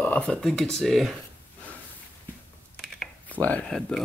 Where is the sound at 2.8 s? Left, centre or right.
Centre.